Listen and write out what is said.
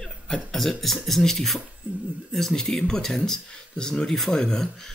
Also es ist nicht die Impotenz, das ist nur die Folge.